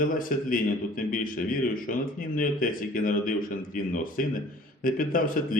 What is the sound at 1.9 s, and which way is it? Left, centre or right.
A man's voice, left.